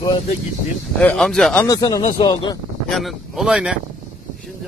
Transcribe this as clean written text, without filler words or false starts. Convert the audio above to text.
Tuvalete gittim. Evet, amca anlatsana nasıl oldu? Yani olay ne? Şimdi.